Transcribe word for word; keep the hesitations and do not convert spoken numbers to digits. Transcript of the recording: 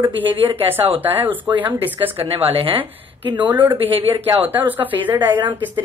Behaviour कैसा होता है उसको ही हम डिस्कस करने वाले हैं कि no load behaviour क्या होता है और उसका फेजर डायग्राम किस तरीके।